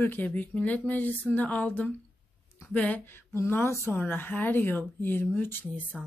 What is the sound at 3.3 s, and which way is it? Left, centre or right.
Speech, left.